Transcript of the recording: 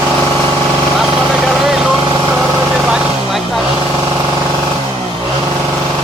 রাস্তাতে গেলে লোক বুঝতে পারবে যে বাইকটা।